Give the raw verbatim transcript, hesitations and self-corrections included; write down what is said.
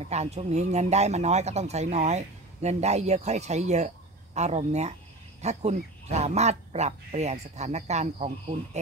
การณ์ช่วงนี้เงินได้มาน้อยก็ต้องใช้น้อย เงินได้เยอะค่อยใช้เยอะ อารมณ์เนี้ย ถ้าคุณสามารถปรับเปลี่ยนสถานการณ์ของคุณเอง